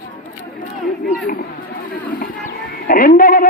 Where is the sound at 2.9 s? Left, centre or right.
Left.